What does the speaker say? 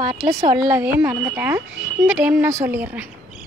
பார்ட்டில் சொல்லவே மறந்துட்டேன். இந்த டைம் நான் சொல்லிடுறேன்.